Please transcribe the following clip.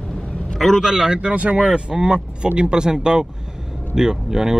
Está brutal, la gente no se mueve, son más fucking presentados. Digo, yo ni.